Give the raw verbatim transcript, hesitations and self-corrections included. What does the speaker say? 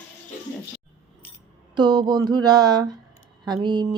তো বন্ধুরা, আমি।